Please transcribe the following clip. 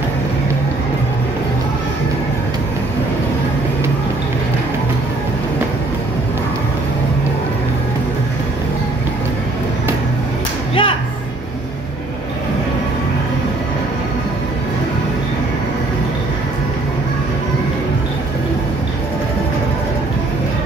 Yes!